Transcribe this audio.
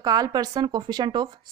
Karl Pearson coefficient of